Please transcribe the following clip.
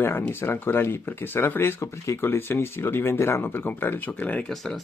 Anni sarà ancora lì, perché sarà fresco, perché i collezionisti lo rivenderanno per comprare ciò che la NECA starà.